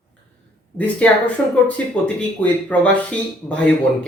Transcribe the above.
দৃষ্টি আকর্ষণ করছি প্রতিটি কুয়েত প্রবাসী ভাই বোনকে।